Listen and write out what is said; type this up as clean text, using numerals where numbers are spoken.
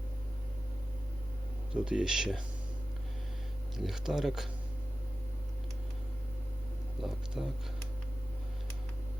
Тут є ще ліхтарик. Так.